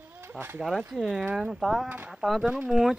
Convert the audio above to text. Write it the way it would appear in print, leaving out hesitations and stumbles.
Tá se garantindo, tá andando muito.